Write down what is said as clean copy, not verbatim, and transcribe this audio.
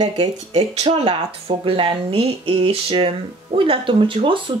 Egy család fog lenni, és úgy látom, hogy hosszú